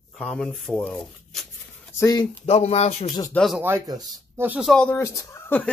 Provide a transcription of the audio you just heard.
Common foil. See, Double Masters just doesn't like us. That's just all there is to it.